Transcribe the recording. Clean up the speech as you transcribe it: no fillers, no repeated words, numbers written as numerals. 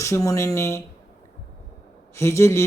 ऋषीमुनींनी हे जे.